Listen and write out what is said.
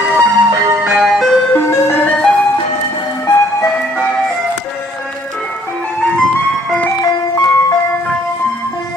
(no speech)